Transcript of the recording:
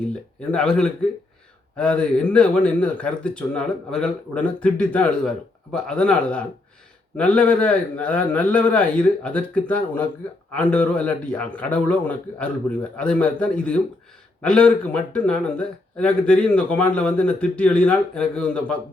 இல்லை. ஏன்னா அவர்களுக்கு அதாவது என்ன அவன் என்ன கருத்து சொன்னாலும் அவர்கள் உடனே திட்டித்தான் எழுதுவார்கள். அப்போ அதனால தான் நல்லவராக இரு, அதற்குத்தான் உனக்கு ஆண்டவரோ இல்லாட்டி கடவுளோ உனக்கு அருள் புரிவார். அதே மாதிரி தான் இதுவும் நல்லவருக்கு மட்டும் நான் அந்த எனக்கு தெரியும் இந்த கொமாண்டில் வந்து என்னை திட்டி எழுதினால் எனக்கு இந்த.